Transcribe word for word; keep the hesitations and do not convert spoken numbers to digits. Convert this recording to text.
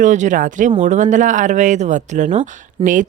రోజు రాత్రి మూడు వందల అరవై ఐదు వత్తులను నేతి.